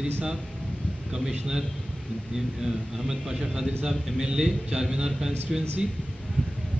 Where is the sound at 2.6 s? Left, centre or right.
Centre.